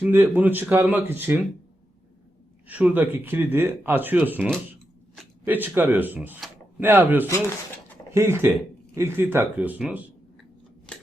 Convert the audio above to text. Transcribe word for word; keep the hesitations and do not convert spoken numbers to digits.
Şimdi bunu çıkarmak için şuradaki kilidi açıyorsunuz ve çıkarıyorsunuz. Ne yapıyorsunuz? Hilti. Hiltiyi takıyorsunuz.